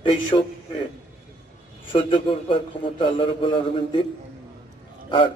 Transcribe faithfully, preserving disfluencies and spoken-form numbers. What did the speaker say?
এই শোককে সহ্য করবার ক্ষমতা আল্লাহ রাব্বুল আলামিন দিন। আর।